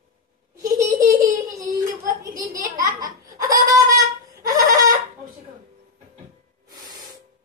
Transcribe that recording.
Hoşçakalın.